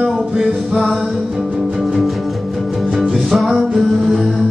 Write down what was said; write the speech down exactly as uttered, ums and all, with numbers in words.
Be fine. We find the.